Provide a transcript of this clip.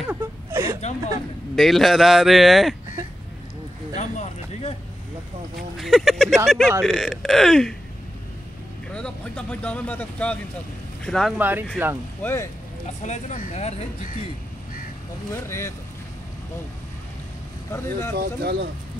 Dealer आ रहे हैं। ठीक है। छलांग मार। भजदा भजदा मैं तो चाह गिन सकदा। छलांग मारी छलांग। ओए असल है ना नहर है जिकी और वो है रेत। बहुत कर दे।